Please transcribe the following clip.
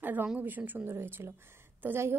আর রঙও ভীষণ সুন্দর হয়েছিল। তো যাই হোক।